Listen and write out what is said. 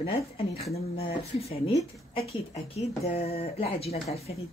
بنات اني نخدم في الفانيد، أكيد أكيد العجينة تاع الفانيد.